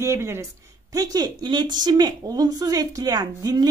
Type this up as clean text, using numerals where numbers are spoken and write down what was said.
Diyebiliriz. Peki iletişimi olumsuz etkileyen dinle